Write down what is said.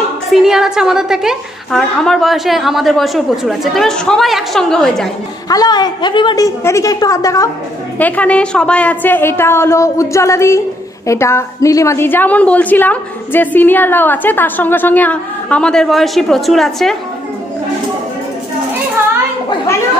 Senior আছে আমাদের থেকে, আর আমার বয়সে আমাদের বয়সেও প্রচুর আছে। তবে সবাই একসঙ্গে হয়ে যায়। হ্যালো এভরিবডি, এদিকে একটু হাত দেখাও। এখানে সবাই আছে। এটা হলো উজ্জ্বলাদি, এটা নীলিমাদি। যেমন বলছিলাম যে সিনিয়ররাও আছে, তার সঙ্গে সঙ্গে আমাদের বয়সী প্রচুর আছে।